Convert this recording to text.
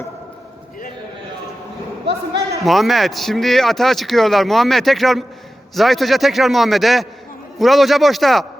Muhammed şimdi atağa çıkıyorlar. Muhammed tekrar, Zahit Hoca tekrar Muhammed'e. Vural Hoca boşta.